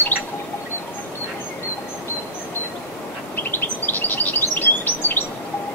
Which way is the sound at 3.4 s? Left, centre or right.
Left.